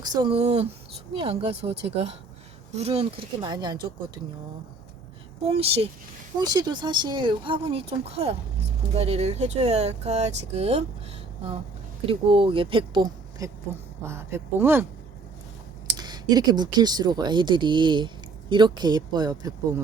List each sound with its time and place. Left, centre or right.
0.0 s speech: centre
5.5 s speech: right
12.0 s speech: right
16.0 s speech: centre